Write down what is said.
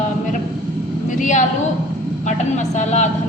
మిరియాలు, మటన్ మసాలా.